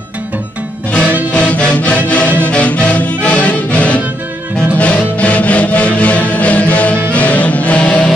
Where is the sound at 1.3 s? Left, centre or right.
Left.